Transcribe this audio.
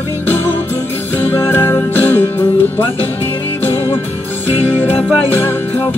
Minggu begitu berat untuk melupakan dirimu. Sihir apa yang kau